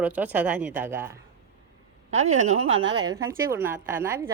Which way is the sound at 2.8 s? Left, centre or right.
Centre.